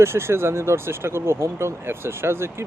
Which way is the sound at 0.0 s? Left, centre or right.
Right.